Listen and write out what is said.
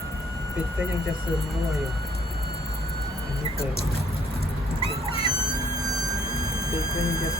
ปิดก็ยังจะซึมรั่วอยู่ อันนี้เปิด ปิดก็ยังจะ